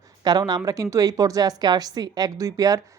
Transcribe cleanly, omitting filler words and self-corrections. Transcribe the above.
কারণ আমরা কিন্তু এই পর্যায়ে আজকে আসছি 1-2 পেয়ার।